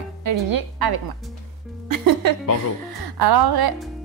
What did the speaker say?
Olivier avec moi. Bonjour. Alors,